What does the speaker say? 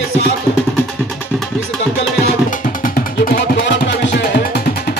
के साथ इस दंगल में आज ये बहुत गौरव का विषय है।